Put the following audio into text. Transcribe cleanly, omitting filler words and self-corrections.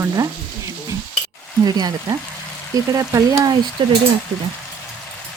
Ready ಆಗುತ್ತೆ. ಈ ಕಡೆ ಪಲ್ಯ ಇಷ್ಟು ರೆಡಿ ಆಗ್ತಿದೆ.